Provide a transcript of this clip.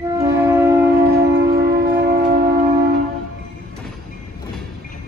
(no speech)